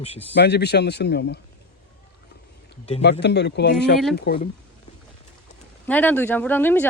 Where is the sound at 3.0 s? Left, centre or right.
Left.